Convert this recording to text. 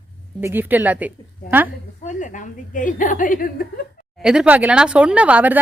இந்த கிஃப்ட் எல்லாத்தையும். சொல்ல நம்பிக்கை இல்லாம இருந்து. எதிர்பார்க்கல. நான் சொன்னவ அவர்.